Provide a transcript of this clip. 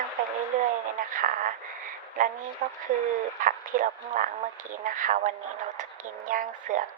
ไปเรื่อยๆเลยนะคะ และนี่ก็คือผักที่เราเพิ่งล้างเมื่อกี้นะคะ วันนี้เราจะกินย่างเสือ